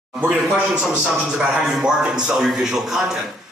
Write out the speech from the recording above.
We're going to question some assumptions about how you market and sell your digital content.